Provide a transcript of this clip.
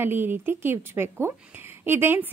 ಈ ರೀತಿ ಕಿವುಚ್ಬೇಕು. ಇದೇನು.